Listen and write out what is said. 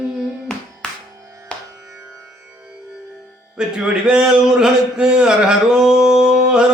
வெற்றி வடிவேல் முருகனுக்கு அரஹரோ.